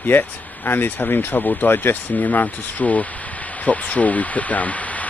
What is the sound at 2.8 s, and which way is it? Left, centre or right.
Speech, left.